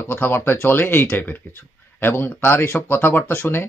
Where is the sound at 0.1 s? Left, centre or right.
Left.